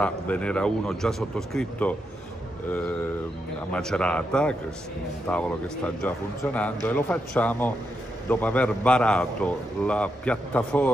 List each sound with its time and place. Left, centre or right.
0.0 s a man's voice: centre
3.7 s a man's voice: centre